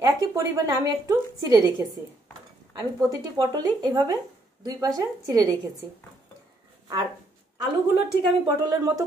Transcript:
একই পরিমাণে আমি একটু চিড়ে রেখেছি। আমি প্রতিটি পটলই এভাবে দুই পাশে চিড়ে রেখেছি। আর আলুগুলো ঠিক আমি পটলের মতো।